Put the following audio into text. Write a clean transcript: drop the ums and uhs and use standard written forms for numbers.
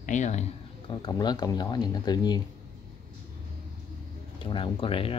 Ấy rồi, có cọng lớn cọng nhỏ nhìn nó tự nhiên. Chỗ nào cũng có rễ.